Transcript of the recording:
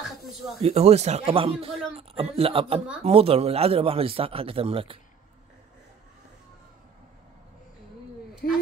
أخذت مسواك. هو يستحق أبو أحمد. لا، مو ظلم، العدل أبو أحمد يستحق أكثر منك.